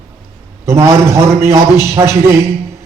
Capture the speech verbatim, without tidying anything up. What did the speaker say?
তোমার ধর্মে অবিশ্বাসীরে।